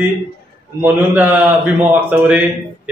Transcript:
म्हणून भीमा वाकचौरे.